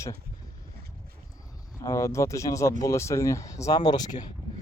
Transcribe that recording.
2 тижні назад були сильні заморозки.